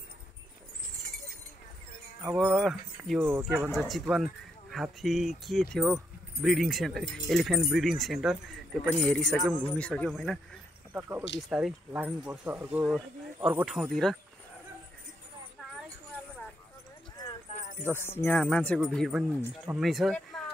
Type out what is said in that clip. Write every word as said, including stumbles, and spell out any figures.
अब यो के भन्छ चितवन हात्ती के थियो breeding center, elephant breeding center, त्यो पनि हेरिसक्यौँ, घुमिसक्यौँ होइन। टक्क अब बिस्तारै लाग्नुपर्छ अर्को अर्को ठाउँतिर। जस यहाँ मान्छेको भिड पनि टन्नै छ।